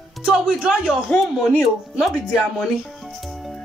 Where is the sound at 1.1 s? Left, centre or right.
Left.